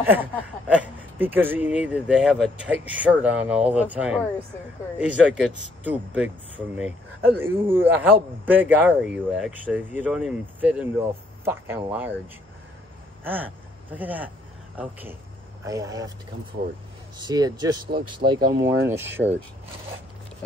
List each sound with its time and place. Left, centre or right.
0.0 s a man's voice: centre
13.2 s a man's voice: centre
17.2 s a man's voice: centre